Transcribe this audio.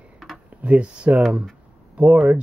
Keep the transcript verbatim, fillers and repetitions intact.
This um, board.